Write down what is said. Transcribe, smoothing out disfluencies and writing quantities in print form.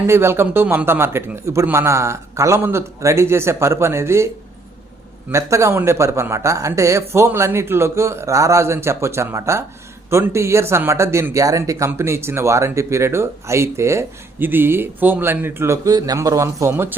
అండి, welcome to Mamata marketing. ఇప్పుడు మన కళ్ళ ముందు రెడీ చేసే పరుపు అనేది మెత్తగా ఉండే పరుపు అనమాట. అంటే ఫోమ్లన్నిటిలోకి రారాజు అని చెప్పొచ్చు అనమాట. 20 ఇయర్స్ అనమాట దీని గ్యారంటీ, కంపెనీ ఇచ్చిన వారంటీ పీరియడ్. అయితే ఇది ఫోమ్లన్నిటిలోకి నెంబర్ 1 ఫోము.